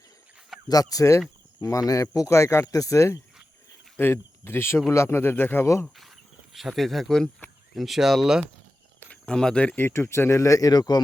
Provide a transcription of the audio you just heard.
যাচ্ছে, মানে পোকায় কাটতেছে। এই দৃশ্যগুলো আপনাদের দেখাবো, সাথেই থাকুন ইনশাআল্লাহ। আমাদের ইউটিউব চ্যানেলে এরকম।